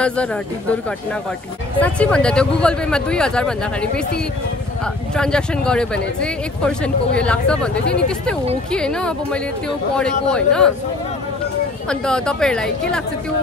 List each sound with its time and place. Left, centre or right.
0.0 s speech: centre
1.8 s speech: centre
5.1 s speech: centre
11.9 s speech: centre